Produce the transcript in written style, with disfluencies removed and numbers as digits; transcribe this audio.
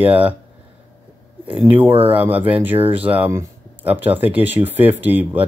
Newer Avengers up to, I think, issue 50, but